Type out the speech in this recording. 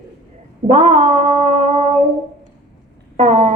Bye.